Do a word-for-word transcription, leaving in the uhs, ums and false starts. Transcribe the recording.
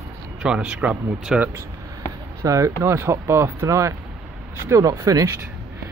Trying to scrub them with terps. So nice hot bath tonight. Still not finished.